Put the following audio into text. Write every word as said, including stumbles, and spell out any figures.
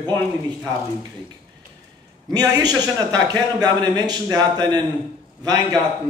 Wollen ihn nicht haben im Krieg. Mi ha'ish asher nata kerem, wir haben einen Menschen, der hat einen Weingarten.